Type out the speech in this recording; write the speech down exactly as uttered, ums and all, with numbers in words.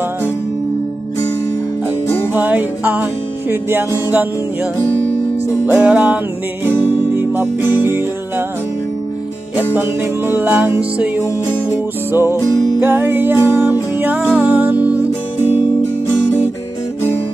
Ang buhay ay sadyang ganyan, suliranin di mapigilan. Itanim mo lang sa iyong puso, kaya mo yan.